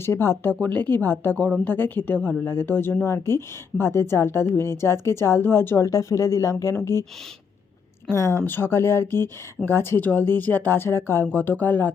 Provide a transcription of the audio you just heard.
সে ভাতটা করলে কি ভাতটা গরম থাকে, খেতেও ভালো লাগে। তো ওই জন্য আর কি ভাতের চালটা ধুয়ে নিচ্ছি। আজকে চাল ধোয়ার জলটা ফেলে দিলাম, কেন কি সকালে আর কি গাছে জল দিয়েছি, আর তাছাড়া গতকাল রাত।